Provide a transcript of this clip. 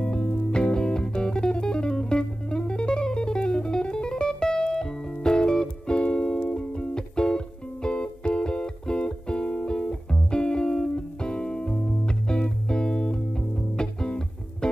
(no speech)